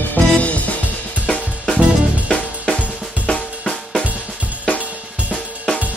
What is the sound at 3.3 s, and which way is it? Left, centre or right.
Drum, left.